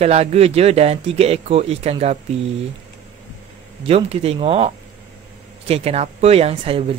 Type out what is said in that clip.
Laga je dan 3 ekor ikan gapi. Jom kita tengok ikan-ikan apa yang saya beli.